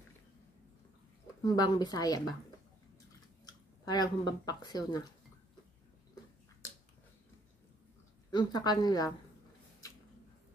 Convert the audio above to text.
Humbang Bisaya ba? Parang humbang paksiw na. Yung sa kanila,